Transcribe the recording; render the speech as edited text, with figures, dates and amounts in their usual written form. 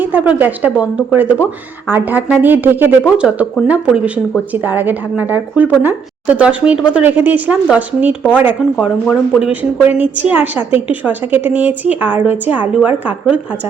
তারপর গ্যাসটা বন্ধ করে দেবো আর ঢাকনা দিয়ে ঢেকে দেবো যতক্ষণ না পরিবেশন করছি, তার আগে ঢাকনাটা আর খুলবো না। তো 10 মিনিট মতো রেখে দিয়েছিলাম। 10 মিনিট পর এখন গরম গরম পরিবেশন করে নিচ্ছি। আর সাথে একটু শসা কেটে নিয়েছি, আর রয়েছে আলু আর কাঁকরোল ভাজা।